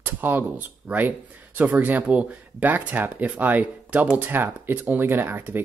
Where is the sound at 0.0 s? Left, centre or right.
Right.